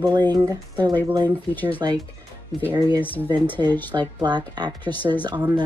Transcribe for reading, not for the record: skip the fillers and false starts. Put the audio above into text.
Their labeling features like various vintage like black actresses on